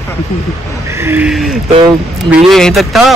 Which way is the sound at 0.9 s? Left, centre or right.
Centre.